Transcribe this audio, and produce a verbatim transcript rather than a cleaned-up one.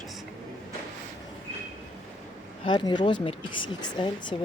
Гарний розмір X X L, це.